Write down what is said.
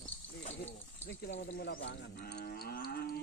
Ini kita mau temu lapangan.